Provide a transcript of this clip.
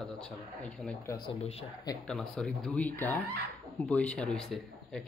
যাচ্ছে না। এখানে একটা আছে বৈশা, একটা না সরি দুইটা বৈশা রইছে। এক।